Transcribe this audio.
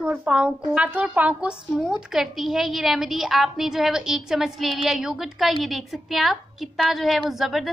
और पाँव को स्मूथ करती है ये रेमेडी। आपने जो है वो एक चम्मच ले लिया योगर्ट का, ये देख सकते हैं आप कितना जो है वो ज़बरदस्त।